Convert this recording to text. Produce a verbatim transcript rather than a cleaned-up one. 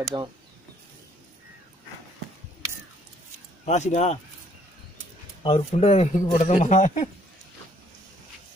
வாசிடா அவர் புண்டை போட்டதமா.